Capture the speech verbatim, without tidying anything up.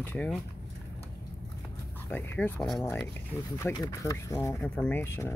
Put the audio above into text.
Too. But here's what I like. You can put your personal information.